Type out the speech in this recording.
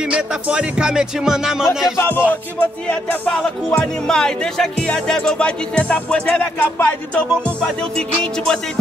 Metaforicamente, mana, mana. Você falou que você até fala com animais. Deixa que a Devil vai te tentar, pois ela é capaz. Então vamos fazer o seguinte, você